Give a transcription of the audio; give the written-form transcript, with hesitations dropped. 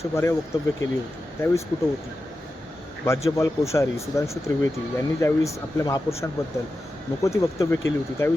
आक्षेपार्ह वक्तव्य केली होती, त्यावेळेस कुठं होती? राज्यपाल कोश्यारी, सुधांशू त्रिवेदी यांनी ज्यावेळेस आपल्या महापुरुषांबद्दल नको ती वक्तव्य केली होती, त्यावेळी.